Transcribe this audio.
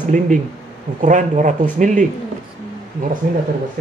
Belimbing ukuran 200 mili. 200 mili atau 200.